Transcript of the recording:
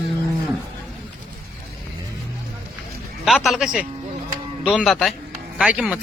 दाताला कसे? दोन दात आहे. काय किंमत?